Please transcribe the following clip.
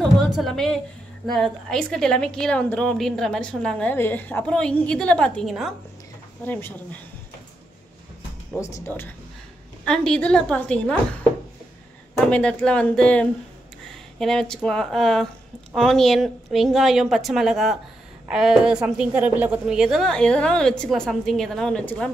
Holes எல்லாமே இந்த ice கட்டி எல்லாமே கீழே வந்துடும் அப்படின்ற மாதிரி சொன்னாங்க. அப்புறம் இங்கே இதில் பார்த்தீங்கன்னா, ஒரே நிமிஷம் இருங்க, close the door. And இதில் பார்த்தீங்கன்னா நம்ம இந்த இடத்துல வந்து என்ன வச்சுக்கலாம், ஆனியன், வெங்காயம், பச்சை மிளகா, சம்திங் கருவேப்பிலை, கொத்தமல்லி, எதனா ஒன்று வச்சுக்கலாம், சம்திங் எதனா ஒன்று வச்சுக்கலாம்.